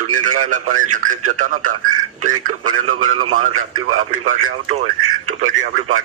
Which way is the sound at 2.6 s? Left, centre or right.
Right.